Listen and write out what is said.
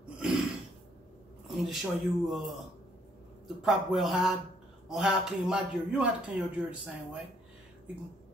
I'm just showing you the proper way on how I clean my jewelry. You don't have to clean your jewelry the same way. You can.